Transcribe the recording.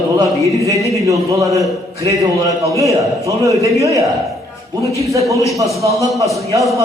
Dolar, 750 milyon doları kredi olarak alıyor ya, sonra ödemiyor ya. Bunu kimse konuşmasın, anlatmasın, yazmasın.